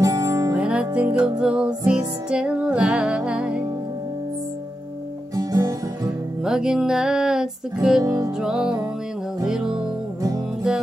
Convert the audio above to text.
When I think of those East End lights, muggy nights, the curtains drawn in the little room.